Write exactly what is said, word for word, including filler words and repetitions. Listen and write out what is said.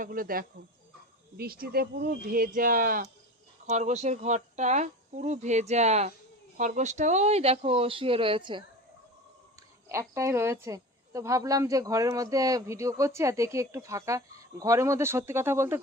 গুলো দেখো, বৃষ্টিতে পুরো ভেজা, খরগোশের ঘরটা পুরো ভেজা। খরগোশটা ওই দেখো শুয়ে রয়েছে, একটাই রয়েছে। তো ভাবলাম যে ঘরের মধ্যে ভিডিও করছি আর দেখি একটু ফাঁকা ঘরের মধ্যে, সত্যি কথা বলতে।